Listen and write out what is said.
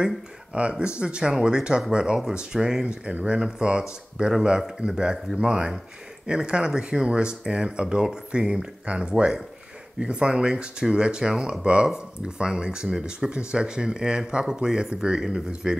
This is a channel where they talk about all the strange and random thoughts better left in the back of your mind in a kind of a humorous and adult-themed kind of way. You can find links to that channel above. You'll find links in the description section and probably at the very end of this video.